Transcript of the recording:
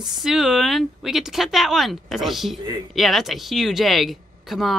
Soon we get to cut that one. That's big. Yeah, that's a huge egg. Come on.